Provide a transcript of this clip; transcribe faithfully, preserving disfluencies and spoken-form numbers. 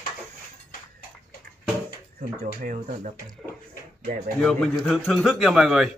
Không chỗ heo tao đập. Giờ mình thưởng, thưởng thức nha mọi người.